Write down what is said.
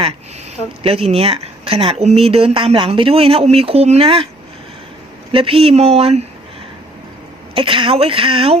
แล้วทีเนี้ย ขนาดอุมมีเดินตามหลังไปด้วยนะ อุมมีคุมนะ แล้วพี่มอน ไอ้ขาวไอ้ขาว